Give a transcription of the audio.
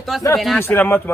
N'a turu sera n ma tuma.